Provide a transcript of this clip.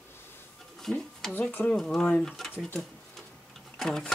И закрываем все это. Так.